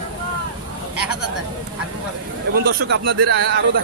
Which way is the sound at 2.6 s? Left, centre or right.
Right.